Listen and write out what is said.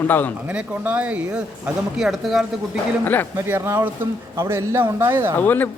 അങ്ങനെയൊക്കെ ഉണ്ടായ അത് നമുക്ക് ഈ അടുത്ത കാലത്ത് കുട്ടിക്കലും മറ്റേ എറണാകുളത്തും അവിടെ എല്ലാം ഉണ്ടായതാണ്. അതുപോലെ.